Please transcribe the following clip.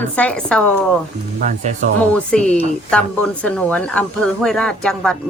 แซะซอ บ้านแซซอ หมู่ 4 ตำบลสนวน อำเภอห้วยราช จังหวัด